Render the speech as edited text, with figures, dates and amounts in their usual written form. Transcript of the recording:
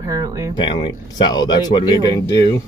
Apparently. So that's what we're going to do.